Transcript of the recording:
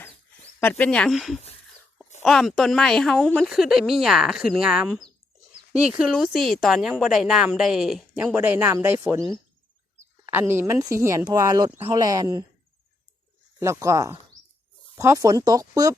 บัดเป็นหยัง อ้อมต้นไม้เฮามันคือได้มีหญ้าขึ้นงาม นี่คือลูซี่ตอนยังบ่ได้น้ำได้ฝน อันนี้มันสิเหียนเพราะว่ารถเฮาแล่น แล้วก็พอฝนตกปุ๊บ